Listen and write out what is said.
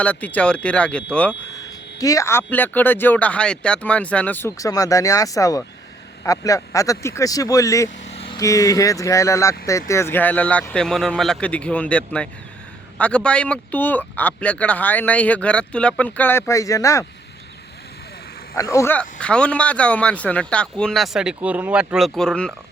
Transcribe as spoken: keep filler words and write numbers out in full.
मला तिच्यावरती राग येतो की आपल्याकडं जेवढं आहे त्यात माणसानं सुख समाधानी असावं. आपल्या आता ती कशी बोलली की हेच घ्यायला लागतंय, तेच घ्यायला लागतंय, म्हणून मला कधी घेऊन देत नाही. अगं बाई, मग तू आपल्याकडं हाय नाही हे घरात तुला पण कळाय पाहिजे ना. आणि उगा खाऊन माजावं माणसानं, टाकून नासाडी करून वाटोळं करून.